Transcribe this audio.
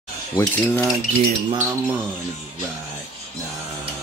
Wait till I get my money right now.